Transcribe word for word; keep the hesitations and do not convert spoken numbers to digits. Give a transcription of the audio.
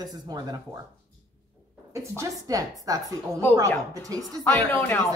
This is more than a four. It's just dense. That's the only problem. Oh, yeah. The taste is there. I know now.